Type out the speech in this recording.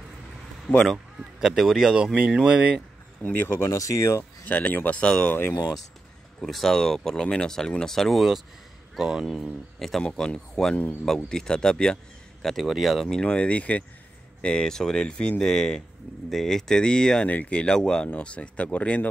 Bueno, categoría 2009, un viejo conocido. Ya el año pasado hemos cruzado por lo menos algunos saludos. Estamos con Juan Bautista Tapia, categoría 2009, dije, sobre el fin de este día en el que el agua nos está corriendo.